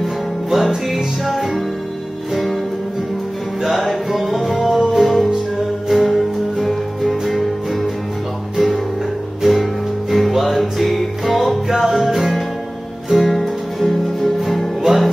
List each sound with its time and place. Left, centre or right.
0.0 s music: centre
3.6 s music: centre
9.4 s music: centre